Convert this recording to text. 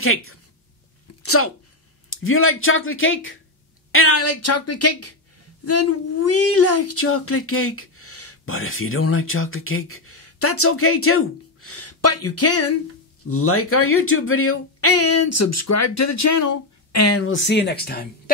Cake. So, if you like chocolate cake, and I like chocolate cake, then we like chocolate cake. But if you don't like chocolate cake, that's okay too. But you can like our YouTube video and subscribe to the channel, and we'll see you next time.